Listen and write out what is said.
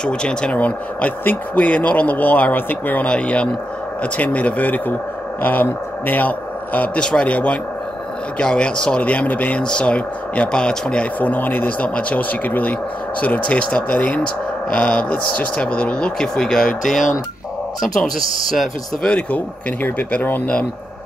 Sure which antenna we're on. I think we're not on the wire. I think we're on a 10-meter vertical. Now, this radio won't go outside of the amateur band, so you know, bar 28490, there's not much else you could really sort of test up that end. Let's just have a little look. If we go down, sometimes this, if it's the vertical, can hear a bit better on.